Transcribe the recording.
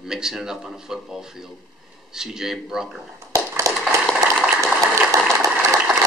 Mixing it up on a football field, CJ Brucker.